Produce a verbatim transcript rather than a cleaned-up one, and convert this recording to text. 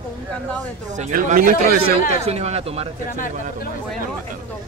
Con un candado dentro. El ministro de Seguridad. ¿Qué acciones van a tomar? ¿Qué acciones van a tomar? Bueno, esto.